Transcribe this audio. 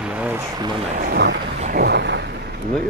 Манеж. Ну і